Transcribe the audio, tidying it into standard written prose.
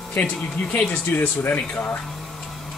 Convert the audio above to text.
You can't just do this with any car.